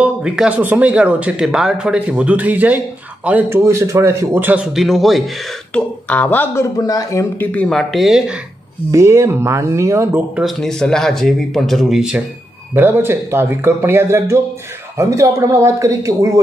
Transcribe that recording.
વિકાસનો સમયગાળો છે તે 12 અઠવાડિયાથી વધુ થઈ જાય અને 24 અઠવાડિયાથી ઓછા સુધીનો હોય તો આવા ગર્ભના એમટીપી માટે બે માન્ય ડૉક્ટર્સની સલાહ જેવી પણ જરૂરી છે. બરાબર છે? તો આ વિકલ્પ પણ યાદ રાખજો. હવે મિત્રો, આપણે હમણાં વાત કરી કે ઉલ્વ.